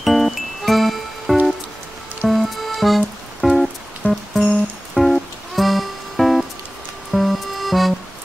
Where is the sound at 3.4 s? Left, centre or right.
Centre.